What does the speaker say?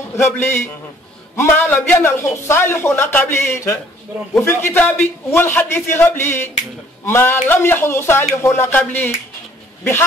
Habli maa lam yanalhu saalihuna qabli wa fil kitaabi wal hadiisi habli maa lam yaxlu saalihuna qabli.